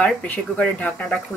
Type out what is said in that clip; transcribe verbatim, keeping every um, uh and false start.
আর pressure কুকারের ঢাকনাটা খুলে।